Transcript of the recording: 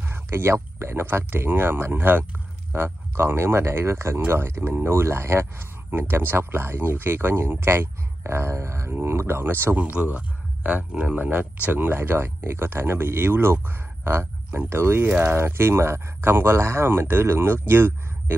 Cái dốc để nó phát triển mạnh hơn. Đó. Còn nếu mà để nó khựng rồi thì mình nuôi lại ha, mình chăm sóc lại. Nhiều khi có những cây mức độ nó sung vừa mà nó sựng lại rồi thì có thể nó bị yếu luôn. Đó. Mình tưới khi mà không có lá mà mình tưới lượng nước dư thì.